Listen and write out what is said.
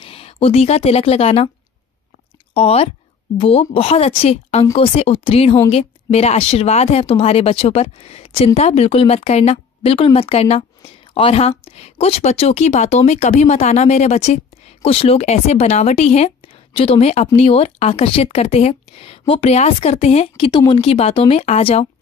उदी का तिलक लगाना और वो बहुत अच्छे अंकों से उत्तीर्ण होंगे। मेरा आशीर्वाद है तुम्हारे बच्चों पर, चिंता बिल्कुल मत करना, बिल्कुल मत करना। और हाँ, कुछ बच्चों की बातों में कभी मत आना मेरे बच्चे। कुछ लोग ऐसे बनावटी हैं जो तुम्हें अपनी ओर आकर्षित करते हैं। वो प्रयास करते हैं कि तुम उनकी बातों में आ जाओ।